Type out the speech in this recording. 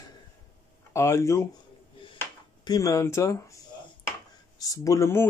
Alho, pimenta, cebola.